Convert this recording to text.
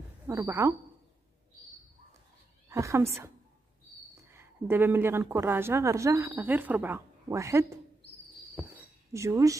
4، ها 5. دابا ملي غنكون راجعه غنرجع غير في 4، 1 2.